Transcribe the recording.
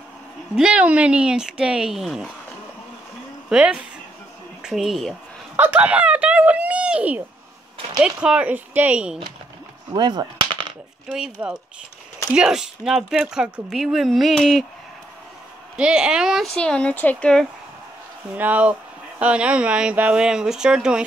Little Minion staying with 3. Oh, come on, I thought it was me. Big Car is staying with 3 votes. Yes, now Big Car could be with me. Did anyone see Undertaker? No. Oh, never mind about it. We're still doing.